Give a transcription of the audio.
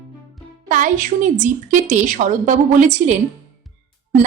তাই শুনে জিভ কেটে শরৎবাবু বলেছিলেন,